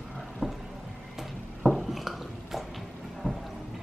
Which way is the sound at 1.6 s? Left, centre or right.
Centre.